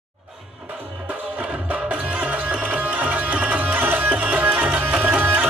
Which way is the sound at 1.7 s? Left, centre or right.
Right.